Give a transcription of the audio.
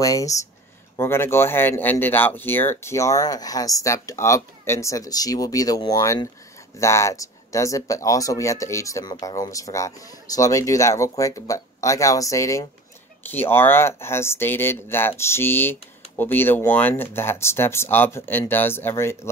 Anyways, we're going to go ahead and end it out here. Kiarra has stepped up and said that she will be the one that does it, but also we have to age them up. I almost forgot. So let me do that real quick. But like I was stating, Kiarra has stated that she will be the one that steps up and does every